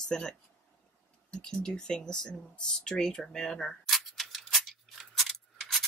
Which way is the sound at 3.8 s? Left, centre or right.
Centre.